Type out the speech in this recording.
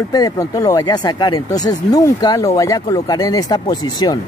De pronto lo vaya a sacar, entonces nunca lo vaya a colocar en esta posición.